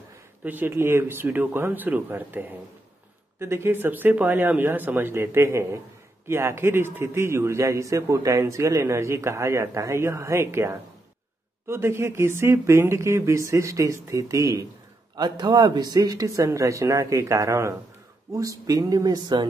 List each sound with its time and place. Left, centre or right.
0.4 s a man's voice: right
15.1 s a man's voice: right